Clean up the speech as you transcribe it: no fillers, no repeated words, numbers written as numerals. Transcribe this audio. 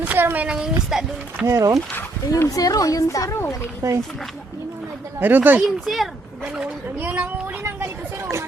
Sir, may nangingisda dun. Meron? Ayun, sir. Oh, yun, sir. Oh. Tay. Ay, doon tay. Ayun, sir. Yun ang uli ng ganito, sir. Oh.